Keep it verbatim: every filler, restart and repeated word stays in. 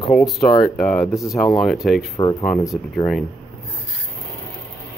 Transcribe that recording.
Cold start, uh, this is how long it takes for a condensate to drain.